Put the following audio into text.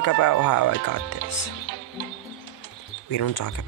About how I got this. We don't talk about.